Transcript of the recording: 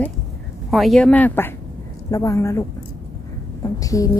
หอยเยอะมากปะ ระวังนะลูก บางทีมี